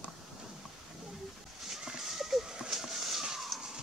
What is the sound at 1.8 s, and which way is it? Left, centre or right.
Horse, centre.